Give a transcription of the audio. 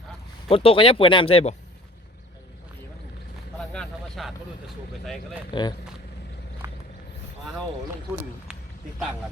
ฝนตกก็ยังเปิดน้ำใส่บ่ พอดีมันพลังงานธรรมชาติบ่รู้จะสูบไปใส่กันเลย เออ ว่าเฮาลงทุนติดตั้งแล้ว